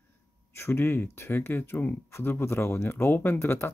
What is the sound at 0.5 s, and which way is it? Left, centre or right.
Speech, left.